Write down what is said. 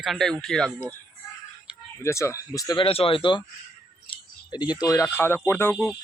এখানটায় উঠিয়ে রাখবো, বুঝেছো? বুঝতে পেরেছো হয়তো। এদিকে তো এরা খাওয়া দাওয়া করতে থাকুক।